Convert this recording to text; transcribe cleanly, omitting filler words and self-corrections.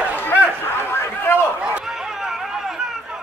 Михайло!